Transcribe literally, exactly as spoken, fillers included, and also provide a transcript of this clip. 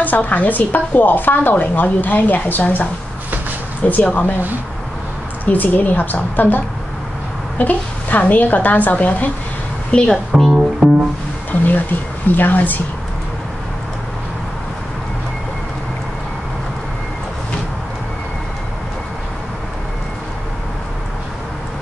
手彈一次，不過返到嚟我要聽嘅係雙手。你知我講咩嗎？要自己練合手，得唔得？OK，彈呢一個單手俾我聽，呢個 D 同呢個 D，而家開始。